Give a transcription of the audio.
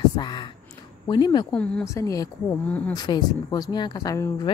Saa. W'ani mmɛkɔ wɔn ho sɛnea ɛkɔ wɔn ho first, because me ankasa.